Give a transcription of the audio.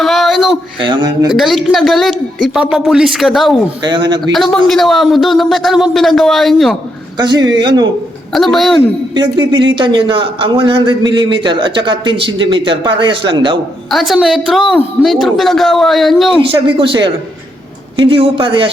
Ano? Kaya nga Galit na galit. Ipapapulis ka daw. Kaya nga Ano bang ginawa mo doon? Ano bang pinagawa niyo? Kasi ano, Ano ba yun? Pinagpipilitan niya na ang 100 mm at saka 10 cm parehas lang daw. Ah, sa metro. Metro Oo. pinagawayan nyo. Eh, sabi ko, sir, hindi ho parehas.